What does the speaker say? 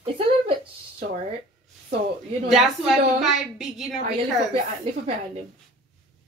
It's a little bit short, so you know that's why I buy big, you know, because lift up your hand.